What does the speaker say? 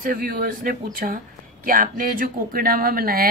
से व्यूअर्स ने पूछा कि आपने जो कोकेडामा बनाया